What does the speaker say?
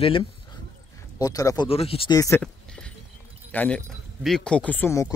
O tarafa doğru hiç değilse yani bir kokusu mokusu.